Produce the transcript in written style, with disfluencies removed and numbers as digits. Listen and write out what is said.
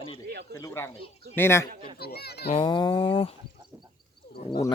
นี่ดิ เป็นลูกรังเลย นี่นะ เป็นกรวด อ๋อ โอ้